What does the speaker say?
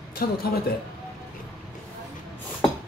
ちゃんと食べて。